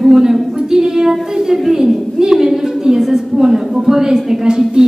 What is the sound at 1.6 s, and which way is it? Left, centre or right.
Speech, centre.